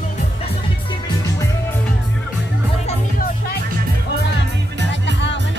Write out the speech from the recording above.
Send me little track or like when.